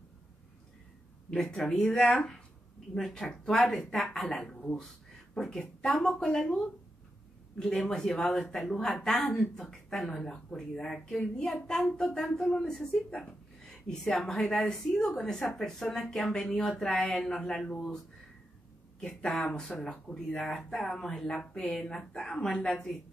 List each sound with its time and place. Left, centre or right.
1.3 s speech: centre
4.6 s speech: centre
19.4 s speech: centre